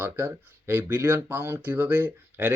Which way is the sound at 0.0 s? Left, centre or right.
Right.